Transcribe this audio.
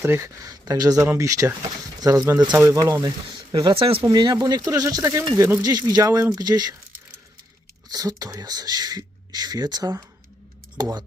Strych, także zarąbiście. Zaraz będę cały walony. Wracają wspomnienia, bo niektóre rzeczy, tak jak mówię, no gdzieś widziałem, gdzieś. Co to jest? Świeca? Gładka.